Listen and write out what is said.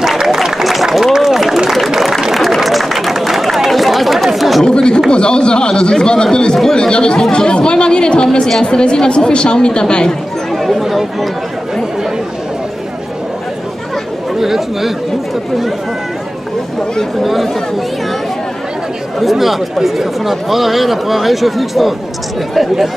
Hallo! Hoffentlich kommt was raus, das war natürlich voll, ich glaube, es kommt schon. Das wollen wir wieder nicht haben, das erste, da ist immer zu viel Schaum mit dabei. Jetzt nein, Luft ein bisschen. Ich bin auch nicht der Profi. Wissen Sie, von der Brauerei, der Brauereichef nichts da.